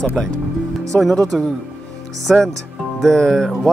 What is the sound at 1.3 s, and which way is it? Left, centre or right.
Music, centre.